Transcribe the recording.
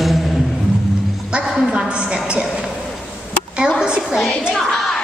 Let's move on to step 2. Elvis played guitar.